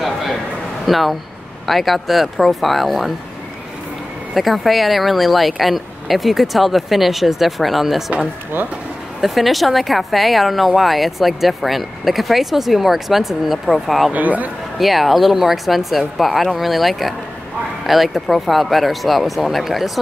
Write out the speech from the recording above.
Cafe. No, I got the Profile one. The Cafe I didn't really like, and if you could tell, the finish is different on this one. What? The finish on the Cafe, I don't know why, it's like different. The Cafe is supposed to be more expensive than the Profile. Is it? Yeah, a little more expensive, but I don't really like it. I like the Profile better, so that was the one I picked. This